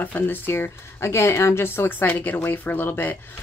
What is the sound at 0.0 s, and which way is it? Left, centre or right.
Speech, left.